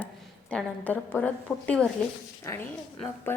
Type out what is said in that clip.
त्यानंतर परत पुट्टी भरली आणि मग परत.